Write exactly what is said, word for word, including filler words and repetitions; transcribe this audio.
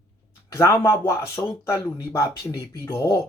ကစားသမားဘဝအဆုံးသတ်လုနီးပါးဖြစ်နေပြီးတော့။